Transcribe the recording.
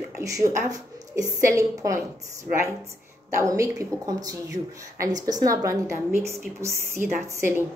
You should have a selling point, right? That will make people come to you, and it's personal branding that makes people see that selling.